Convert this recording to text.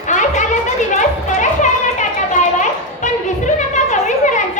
आज आला तो दिवस, करा शाळेला tata bye bye, पण विसरू नका गवळी सरांचा.